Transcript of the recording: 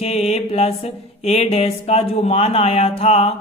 A plus A dash का जो मान आया था।